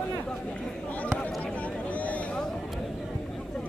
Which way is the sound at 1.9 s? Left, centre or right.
Left.